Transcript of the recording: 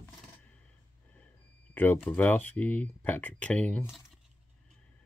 Joe Pavelski, Patrick Kane.